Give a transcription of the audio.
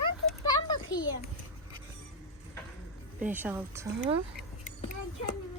Tut ben bakayım. 5, 6. Ben kendime.